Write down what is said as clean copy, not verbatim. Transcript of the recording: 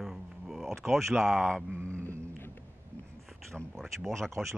Od Koźla, czy tam Raciborza, Koźla.